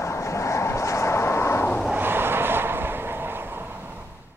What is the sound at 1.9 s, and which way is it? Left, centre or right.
Vehicle, right.